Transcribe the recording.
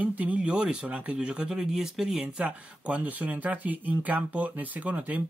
Migliori, sono anche due giocatori di esperienza. Quando sono entrati in campo nel secondo tempo.